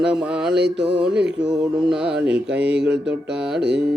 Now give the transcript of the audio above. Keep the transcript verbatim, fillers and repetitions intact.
மாலை தோளில் சூடும் நாளில் கைகள் தொட்டாடு.